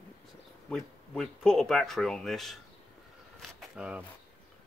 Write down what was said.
We've put a battery on this.